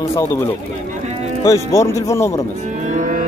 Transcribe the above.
Savdo bo'lyapti. Xo'sh, bormi telefon nomerimiz?